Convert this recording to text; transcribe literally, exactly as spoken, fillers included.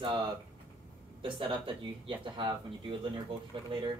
Uh, the setup that you, you have to have when you do a linear voltage regulator.